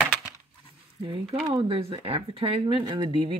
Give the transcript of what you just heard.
There you go. There's the advertisement and the DVD.